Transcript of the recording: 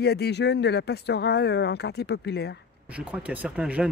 Il y a des jeunes de la pastorale en quartier populaire. Je crois qu'il y a certains jeunes.